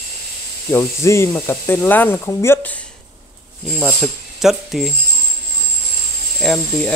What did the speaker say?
Kiểu gì mà cả tên lan không biết. Nhưng mà thực chất thì em.